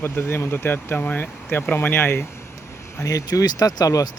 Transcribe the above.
पद्धतीने म्हणतो त्याप्रमाणे आहे आणि हे 24 तास चालू असतं.